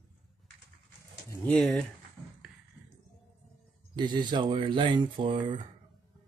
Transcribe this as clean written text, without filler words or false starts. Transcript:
And here, this is our line for